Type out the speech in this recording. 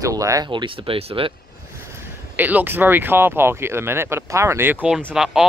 Still there, or at least the base of it. It looks very car parky at the minute, but apparently, according to that